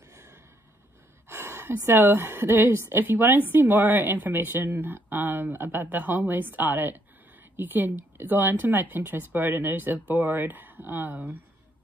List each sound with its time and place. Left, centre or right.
0.1 s gasp: right
1.3 s a sound: right
1.9 s a woman's voice: right